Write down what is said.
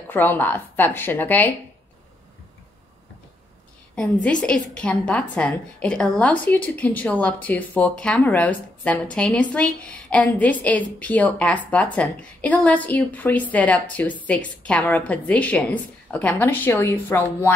Chroma function, okay? And this is cam button. It allows you to control up to 4 cameras simultaneously. And this is POS button. It lets you preset up to 6 camera positions. Okay, I'm gonna show you from 1.